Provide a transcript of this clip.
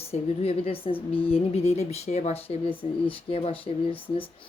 Sevgi duyabilirsiniz. Bir yeni biriyle bir şeye başlayabilirsiniz, ilişkiye başlayabilirsiniz.